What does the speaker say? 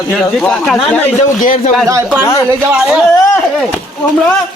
ના, નહીં જવું, ઘેર જવું. પાણી લઈ જવા. હમણાં.